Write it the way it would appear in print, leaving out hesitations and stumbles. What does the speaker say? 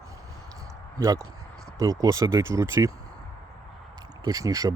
Як пивко сидить в руці, точніше.